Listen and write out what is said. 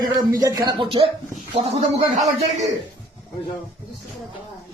মিজাজ খারাপ করছে, কথা কথা মুখে ঘা লাগছে নাকি?